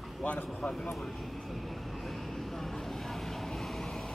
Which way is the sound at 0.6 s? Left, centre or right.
Centre.